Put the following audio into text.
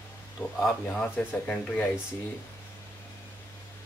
तो आप यहाँ से सेकेंडरी आईसी।